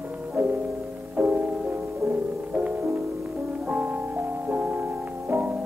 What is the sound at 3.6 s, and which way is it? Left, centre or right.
Music, right.